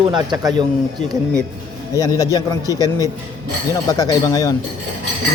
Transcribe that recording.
Tuna at saka yung chicken meat. Ayan, linagyan ko ng chicken meat. Yun ang pagkakaiba ngayon.